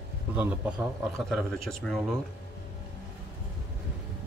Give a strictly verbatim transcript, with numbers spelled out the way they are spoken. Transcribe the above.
Buradan da baxaq, arxa tərəfə də keçmək olur.